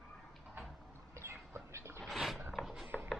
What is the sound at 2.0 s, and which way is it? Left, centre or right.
Mechanisms, centre.